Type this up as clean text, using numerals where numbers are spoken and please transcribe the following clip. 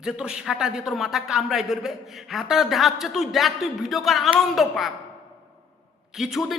যে তোর সেটা দিয়ে তোর মাথা কামড়াই ধরবে? হ্যাঁ, তারা দেখাচ্ছে, তুই দেখ, তুই ভিডিও কর, আনন্দ পা। কিছুদিন।